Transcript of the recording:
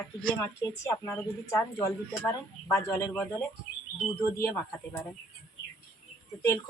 দিয়ে মাখিয়েছি। আপনারা যদি চান জল দিতে পারেন বা জলের বদলে দুধও দিয়ে মাখাতে পারেন। তো তেল।